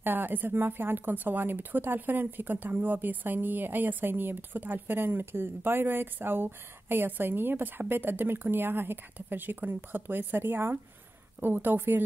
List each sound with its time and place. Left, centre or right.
0.0 s a woman's voice: right